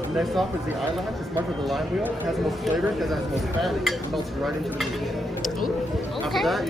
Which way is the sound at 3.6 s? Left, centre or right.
Centre.